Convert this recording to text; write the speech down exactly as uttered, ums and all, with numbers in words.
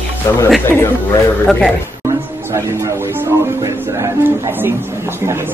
So I'm gonna set you up right over Okay. here. So I didn't want to waste all the credits that I had. I see. I just